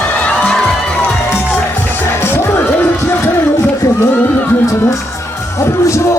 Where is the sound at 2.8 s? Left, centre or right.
Left.